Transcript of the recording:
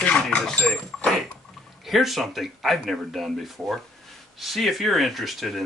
To say, hey, here's something I've never done before. See if you're interested in.